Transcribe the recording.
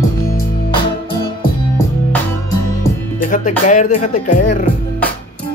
Déjate caer, déjate caer.